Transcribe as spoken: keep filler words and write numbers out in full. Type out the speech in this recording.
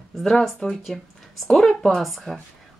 Здравствуйте! Скоро Пасха.